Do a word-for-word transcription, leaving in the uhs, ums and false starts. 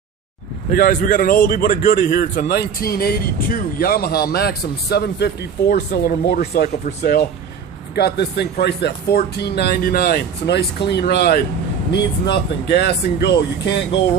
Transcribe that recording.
Hey guys, we got an oldie but a goodie here. It's a nineteen eighty-two Yamaha Maxim seven fifty four-cylinder motorcycle for sale. Got this thing priced at fourteen ninety-nine. It's a nice clean ride. Needs nothing. Gas and go. You can't go